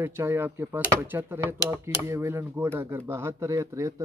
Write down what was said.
चाहे आपके पास 75 है तो आपके लिए well and good, अगर 72 है, 73।